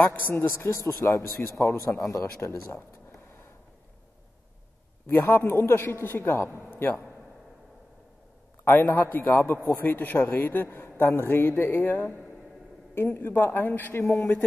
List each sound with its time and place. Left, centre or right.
0.0 s a man's voice: left
0.8 s a man's voice: left
5.0 s a man's voice: left
8.6 s a man's voice: left